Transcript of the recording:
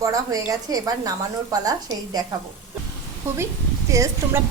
বড়া হয়ে গেছে, এবার নামানোর পালা, সেই দেখাবো। খুবই টেস্ট, তোমরা।